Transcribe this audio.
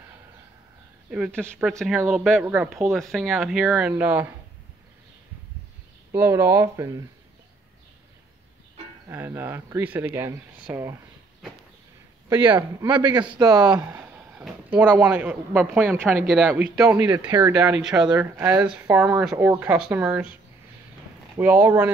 It was just spritzing here a little bit. We're going to pull this thing out here and blow it off and grease it again. So, but yeah, my biggest, my point I'm trying to get at, we don't need to tear down each other as farmers or customers. We all run